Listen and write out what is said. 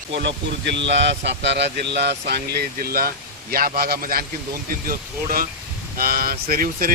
कोल्हापूर जिल्हा, सातारा जिल्हा, सांगली जिल्हा या भागामध्ये आणखी 2-3 दिवस थोडं सरीव सरी.